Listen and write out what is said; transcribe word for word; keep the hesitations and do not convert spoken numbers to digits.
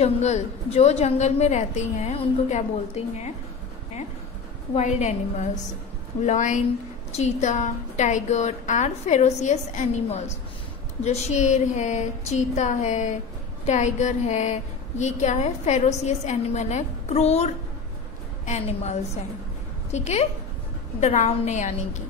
जंगल, जो जंगल में रहते हैं उनको क्या बोलते हैं? Wild animals. Lion, cheetah, tiger are ferocious animals. जो शेर है, चीता है, टाइगर है, ये क्या है? फेरोसियस एनिमल है, क्रूर एनिमल्स हैं, ठीक है, डरावने यानी कि।